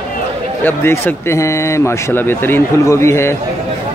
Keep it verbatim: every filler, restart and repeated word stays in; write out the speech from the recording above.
अब देख सकते हैं माशाल्लाह बेहतरीन फूल गोभी है।